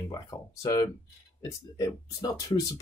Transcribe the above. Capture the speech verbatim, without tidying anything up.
Black hole. So it's, it's not too surprising.